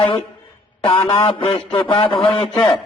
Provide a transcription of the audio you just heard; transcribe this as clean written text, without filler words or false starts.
টানা বৃষ্টিপাত হয়েছে।